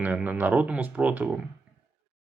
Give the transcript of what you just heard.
Народному спротиву.